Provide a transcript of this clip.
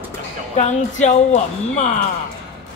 刚交完嘛。